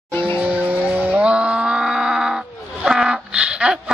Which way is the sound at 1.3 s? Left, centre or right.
Right.